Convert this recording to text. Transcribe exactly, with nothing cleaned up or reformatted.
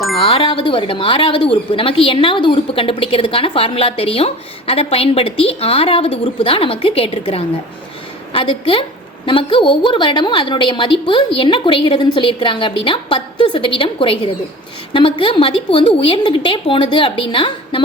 ஆறாவது வருடம் ஆறாவது உறுப்பு. நமக்கு என்னாவது உறுப்பு கண்டுபிடிக்கிறதுக்கான ஃபார்முலா தெரியும். அதை பயன்படுத்தி ஆறாவது உறுப்பு தான் நமக்கு கேட்டிருக்கிறாங்க. அதுக்கு நமக்கு ஒவ்வொரு வருடமும் அதனுடைய மதிப்பு என்ன குறைகிறதுன்னு சொல்லியிருக்கிறாங்க அப்படின்னா பத்து சதவீதம் குறைகிறது. நமக்கு மதிப்பு வந்து உயர்ந்துக்கிட்டே போனது அப்படின்னா நம்ம.